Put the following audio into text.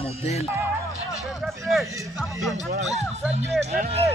Modèle.